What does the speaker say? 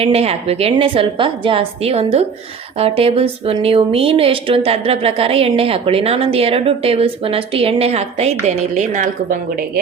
ಎಣ್ಣೆ ಹಾಕಬೇಕು. ಎಣ್ಣೆ ಸ್ವಲ್ಪ ಜಾಸ್ತಿ, ಒಂದು ಟೇಬಲ್ ಸ್ಪೂನ್. ನೀವು ಮೀನು ಎಷ್ಟು ಅಂತ ಅದರ ಪ್ರಕಾರ ಎಣ್ಣೆ ಹಾಕೊಳ್ಳಿ. ನಾನೊಂದು 2 ಟೇಬಲ್ ಸ್ಪೂನ್ ಅಷ್ಟು ಎಣ್ಣೆ ಹಾಕ್ತಾ ಇದ್ದೇನೆ ಇಲ್ಲಿ 4 ಬಂಗುಡೆಗೆ.